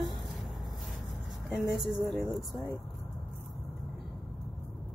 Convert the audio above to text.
And this is what it looks like.